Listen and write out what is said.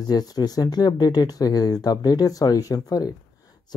Just recently updated, so here is the updated solution for it. So